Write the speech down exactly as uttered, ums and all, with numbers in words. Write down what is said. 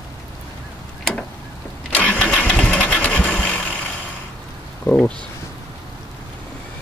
Close.